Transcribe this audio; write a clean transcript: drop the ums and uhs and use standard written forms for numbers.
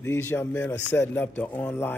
These young men are setting up the online.